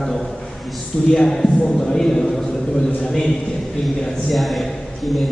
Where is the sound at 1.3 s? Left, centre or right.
Centre.